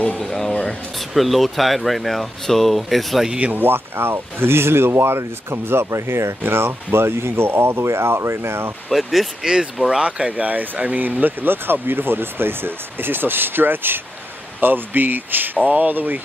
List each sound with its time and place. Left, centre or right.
0.2 s speech: centre
3.5 s speech: right
8.9 s speech: centre
9.4 s speech: right
10.4 s speech: right
11.4 s speech: right